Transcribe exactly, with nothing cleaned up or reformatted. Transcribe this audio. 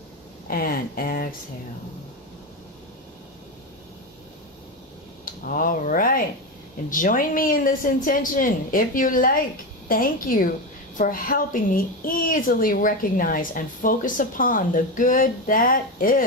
And exhale. All right. And join me in this intention if you like. Thank you for helping me easily recognize and focus upon the good that is.